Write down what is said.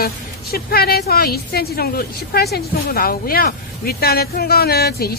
18에서 20cm 정도, 18cm 정도 나오고요. 윗단에 큰 거는 지금